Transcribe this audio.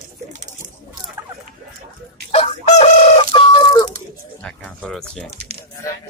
Akam xo'rozchi.